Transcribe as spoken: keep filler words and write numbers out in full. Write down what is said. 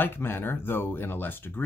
Like manner, though in a less degree,